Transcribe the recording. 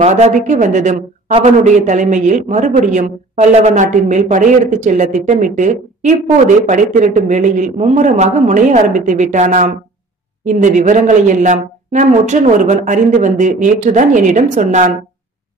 வாதாபிக்கு வந்ததும் அவனுடைய தலைமையில் மறுபடியும் பல்லவ நாட்டின் மேல் படையெடுத்துச் செல்ல திட்டமிட்டு இப்போதே படை திரட்டும் வேளையில் மும்முரமாக முனைய ஆரம்பித்து விட்டானாம். இந்த விவரங்களை எல்லாம் நம் ஒற்றன் ஒருவன் அறிந்து வந்து நேற்றுதான் என்னிடம் சொன்னான்.